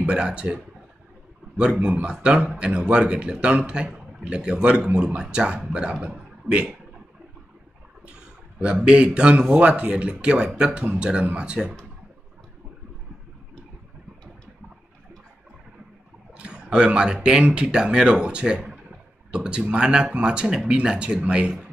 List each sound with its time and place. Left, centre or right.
0.0 s speech: right
1.6 s speech: centre
8.8 s speech: right
16.3 s speech: right